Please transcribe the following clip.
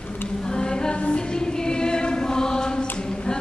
I am sitting here wanting.